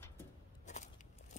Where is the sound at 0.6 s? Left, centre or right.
Left.